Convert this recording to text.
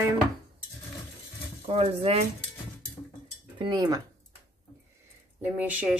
כל זה פנימה. למי שיש.